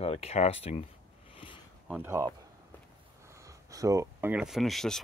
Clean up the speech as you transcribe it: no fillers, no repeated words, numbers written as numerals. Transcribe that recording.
Got a casting on top. So I'm going to finish this.